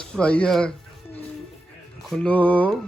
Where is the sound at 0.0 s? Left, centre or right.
Centre.